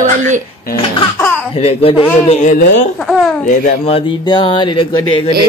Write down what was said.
Balik. Dia kodek-kodek tu. Dia tak mau tidur, dia dah kodek-kodek.